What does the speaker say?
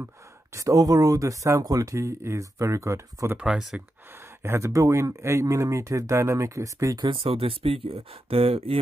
Just overall, the sound quality is very good for the pricing. It has a built-in 8mm dynamic speakers, so the